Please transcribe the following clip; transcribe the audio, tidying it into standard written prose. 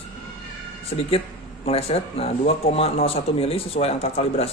Sedikit meleset. Nah, 2,01 mili sesuai angka kalibrasi.